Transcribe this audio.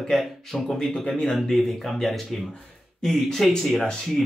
Perché sono convinto che il Milan deve cambiare schema. Se c'era, sì.